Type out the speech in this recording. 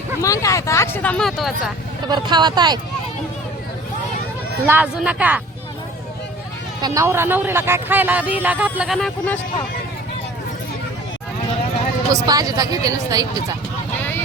मग काय तर अक्षदा महत्वाचा. बरं खावा ताय, लाजू नका. का नवरा नवरीला काय खायला बिला घातलं का नाही कुणास ठाव. पुष्पा आजीचा घेते नुसता एकटीचा.